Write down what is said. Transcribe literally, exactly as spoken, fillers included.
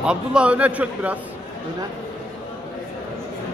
Abdullah öne çök biraz. Öne.